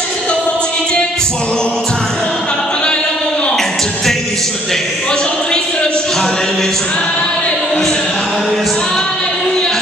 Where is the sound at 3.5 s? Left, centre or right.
Centre.